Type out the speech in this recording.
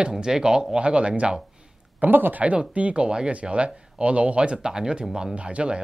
同自己講，我係一個領袖。咁不過睇到呢個位嘅時候咧，我腦海就彈咗條問題出嚟。